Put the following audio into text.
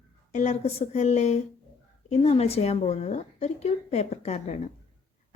എല്ലാവർക്കും സുഖമല്ലേ? ഇന്ന് നമ്മൾ ചെയ്യാൻ പോകുന്നത് ഒരു ക്യൂട്ട് പേപ്പർ കാർഡാണ്.